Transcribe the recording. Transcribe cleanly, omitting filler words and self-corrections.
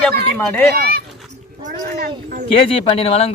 குட்டி மாடு கேஜி பண்டின் வழங்கும்.